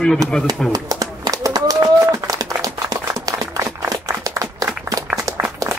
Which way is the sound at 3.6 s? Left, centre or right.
Right.